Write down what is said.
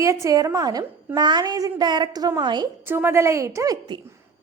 ചെയർമാനും മാനേജിംഗ് ഡയറക്ടറുമായി ചുമതലയേറ്റ വ്യക്തി.